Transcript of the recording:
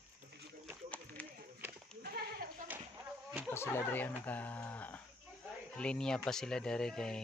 Pa sila diri, naka linya pa sila diri kay.